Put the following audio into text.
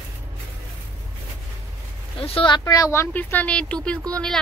So আপনারা one piece না নিয়ে টু পিসগুলো নিলে।